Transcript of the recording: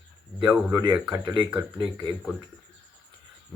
தேவனுடைய கட்டளை கற்பனை கைக்கொண்டு.